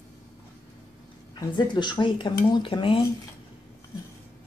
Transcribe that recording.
هنزيد له شوي كمون كمان.